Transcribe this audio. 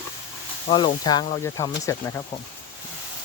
เพราะโรงช้างเราจะทำไม่เสร็จนะครับผม